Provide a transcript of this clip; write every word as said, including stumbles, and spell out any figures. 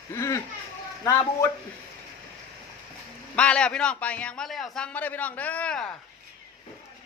อืม นาบูด มาแล้วพี่น้องไปแหงมาแล้วสั่งมาได้อพี่น้องเด้อ